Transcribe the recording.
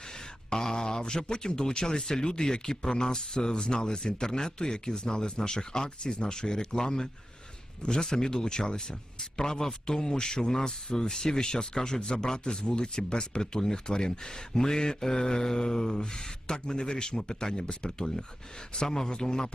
А вже потім долучалися люди, які про нас знали з інтернету, які знали з наших акцій, з нашої реклами. Вже самі долучалися. Справа в тому, що в нас всі весь час кажуть забрати з вулиці безпритульних тварин. Так ми не вирішимо питання безпритульних. Сама головна